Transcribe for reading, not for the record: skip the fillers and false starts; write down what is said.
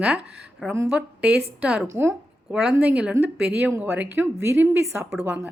ரொம்ப டேஸ்ட்டாக இருக்கும். குழந்தைங்கள்லேருந்து பெரியவங்க வரைக்கும் விரும்பி சாப்பிடுவாங்க.